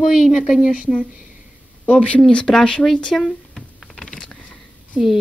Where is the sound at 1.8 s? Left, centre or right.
Left.